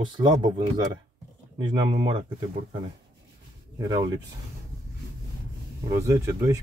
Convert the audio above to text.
O slabă vânzare. Nici n-am numărat câte borcane erau lipsă. Vreo 10, 12.